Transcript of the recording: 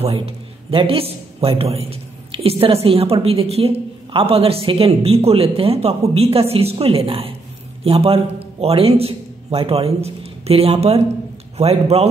White, that is white orange. इस तरह से यहाँ पर भी देखिए, आप अगर सेकेंड बी को लेते हैं तो आपको बी का सीरीज को लेना है। यहाँ पर orange white orange, फिर यहाँ पर वाइट ब्राउन।